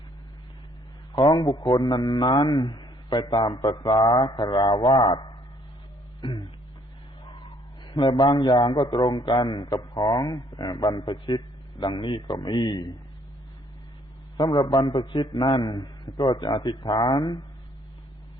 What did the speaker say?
ของบุคคลนั้นๆไปตามประสาฆราวาส และบางอย่างก็ตรงกันกับของบรรพชิตดังนี้ก็มี สำหรับบรรพชิตนั้นก็จะอธิษฐาน